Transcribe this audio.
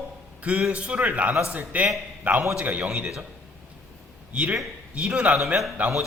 그 수를 나눴을 때 나머지가 0이 되죠. 2를 2로 나누면 나머지.